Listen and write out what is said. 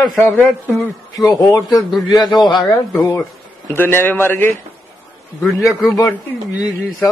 सब तू हो तो दुनिया तो आ गया तो। दुनिया भी मर गई। दुनिया क्यों मरती? ये सब।